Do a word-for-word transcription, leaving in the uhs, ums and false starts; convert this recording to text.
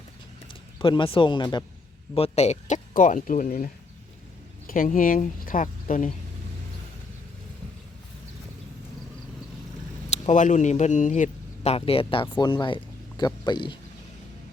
เพิ่นมาส่งนะแบบบ่แตกจักก้อนรุ่นนี้นะ แข็งแฮงคักตัวนี้ เพราะว่ารุ่นนี้เพิ่นเฮ็ดตากแดดตากฝนไว้เกือบปี